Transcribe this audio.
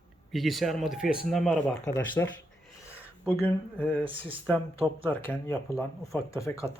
Bilgisayar modifiyesinden merhaba arkadaşlar. Bugün sistem toplarken yapılan ufak tefek hatalar.